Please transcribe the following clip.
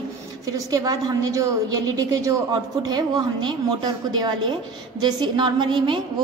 फिर उसके बाद हमने जो LED के जो आउटपुट है वो हमने मोटर को देवा लिए, जैसे नॉर्मली में वो।